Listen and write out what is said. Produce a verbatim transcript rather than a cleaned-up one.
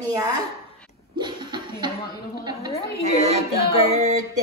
Mia. I want you to hold it. All right, here we go. Happy birthday.